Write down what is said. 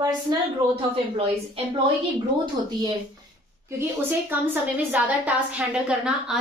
Personal growth of employees, employee की growth होती है क्योंकि उसे कम समय में ज्यादा टास्क हैंडल करना आ